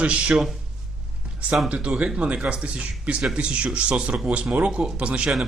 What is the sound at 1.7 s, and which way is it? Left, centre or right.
Speech, centre.